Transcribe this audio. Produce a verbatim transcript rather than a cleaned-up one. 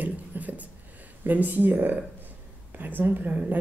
En fait. Même si, euh, par exemple, là,